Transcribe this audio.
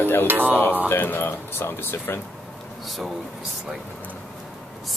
LED is off, then sound is different. So it's like.